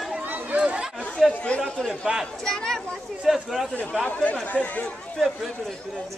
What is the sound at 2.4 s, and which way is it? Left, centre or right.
Speech, centre.